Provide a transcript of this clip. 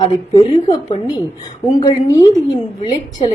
அதை பெருக பண்ணி உங்கள் நீதியின் விளைச்சலை.